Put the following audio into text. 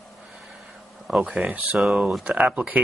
Okay, so the application.